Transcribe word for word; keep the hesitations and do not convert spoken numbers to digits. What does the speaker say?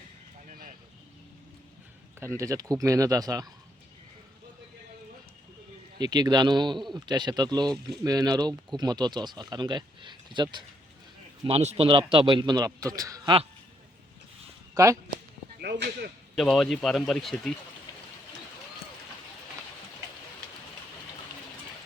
कारण त्याच्यात खूप मेहनत असा. एक एक दाणो त्या शेतातलो मिळणारो खूप महत्त्वाचो असा, कारण काय त्याच्यात माणूस पण राबता, बैल पण राबतात. हा काय त्या भावाची पारंपरिक शेती.